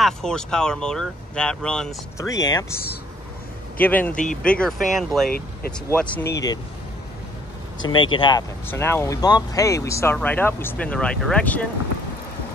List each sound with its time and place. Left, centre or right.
0.0 s speech: centre
2.2 s speech: centre
3.8 s speech: centre
4.2 s speech: left
4.5 s speech: centre
7.9 s speech: centre